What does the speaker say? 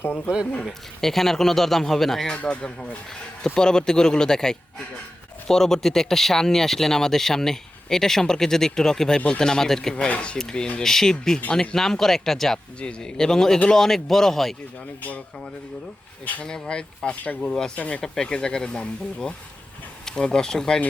Phone করে নেবে। এখানে আর কোনো দরদাম হবে না? এখানে দরদাম হবে না। তো পরবর্তী গরুগুলো দেখাই। ঠিক আছে। পরবর্তীতে একটা শান নিয়ে আসলেন আমাদের সামনে, এটা সম্পর্কে যদি একটু রকি ভাই বলতেন আমাদেরকে। ভাই, শিববি ইন্ডিয়ান। শিববি অনেক নাম করা একটা জাত। জি জি। এবং এগুলো অনেক বড় হয়। জি জি, অনেক বড় খামারের গরু। এখানে ভাই 5টা গরু আছে, আমি একটা প্যাকেজ আকারে দাম বলবো। কোনো দর্শক ভাই।